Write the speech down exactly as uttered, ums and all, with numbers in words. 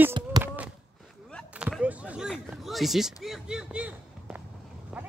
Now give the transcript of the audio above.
six six.